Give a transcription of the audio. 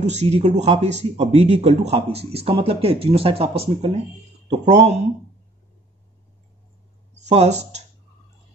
CD equal to half AC और BD equal to half AC। इसका मतलब क्या है, तीनों साइड्स आपस में इक्वल हैं। तो फ्रॉम फर्स्ट।